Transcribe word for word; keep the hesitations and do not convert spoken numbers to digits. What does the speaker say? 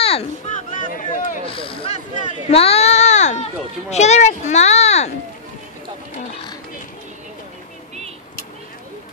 Mom! Show the rec- Mom! Ugh.